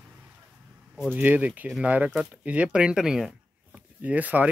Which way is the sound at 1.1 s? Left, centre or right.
Centre.